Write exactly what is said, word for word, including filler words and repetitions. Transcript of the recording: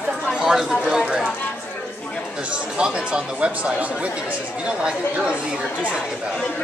Part of the program. There's comments on the website, on the wiki, that says, if you don't like it, you're a leader, do something about it.